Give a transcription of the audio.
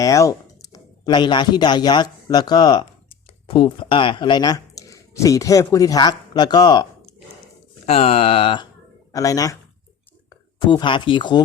ว ไลลาธิดายักษ์ แล้วก็ ผู้อะไรนะ สีเทพผู้พิทักษ์แล้วก็ อะไรนะ ภูผาผีคุ้ม